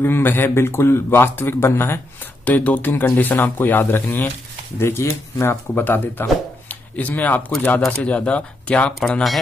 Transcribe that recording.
है बिल्कुल वास्तविक बनना है तो ये 2-3 कंडीशन आपको याद रखनी है। देखिए मैं आपको बता देता हूँ, इसमें आपको ज़्यादा से ज़्यादा क्या पढ़ना है।